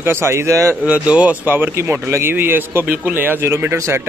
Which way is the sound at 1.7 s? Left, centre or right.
Right.